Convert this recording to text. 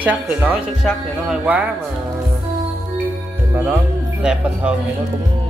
Sắc thì nói xuất sắc thì nó hơi quá, mà nó đẹp bình thường thì nó cũng.